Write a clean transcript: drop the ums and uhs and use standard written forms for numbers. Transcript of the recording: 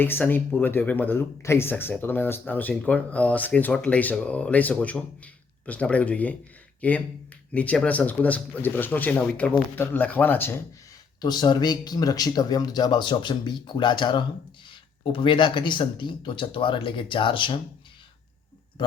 પરીક્ષાની પૂર્વ તૈયારી મદદરૂપ થઈ શકશે. તો તમે આનો સ્ક્રીનશોટ લઈ શકો છો. પ્રશ્ન આપણે જોઈએ કે નીચે આપણે સંસ્કૃતના જે પ્રશ્નો છે એના વિકલ્પો ઉત્તર લખવાના છે. તો સર્વે કિમ રક્ષિતવ્યમ? તો જવાબ આવશે ઓપ્શન બી, કુલાચાર. ઉપવેદા કતિ સંતિ? તો ચત્વાર એટલે કે ચાર છે.